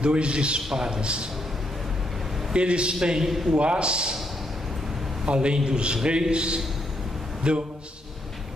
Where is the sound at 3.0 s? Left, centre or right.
Right.